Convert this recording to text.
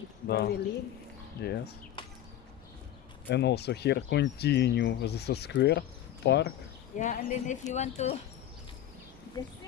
Да. Where we live. Yes. And also here continue this square park. Yeah, and then if you want to just